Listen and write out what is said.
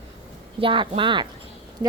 ยากมาก